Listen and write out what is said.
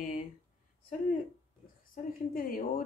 Sale gente de oro.